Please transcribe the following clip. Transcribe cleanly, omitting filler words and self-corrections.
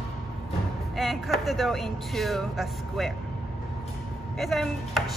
And cut the dough into a square. As I'm